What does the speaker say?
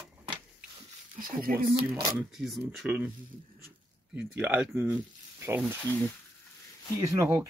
Gucken wir uns die mal an, die sind schön, die alten blauen Schienen. Die ist noch okay.